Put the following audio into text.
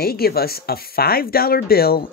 They give us a $5 bill.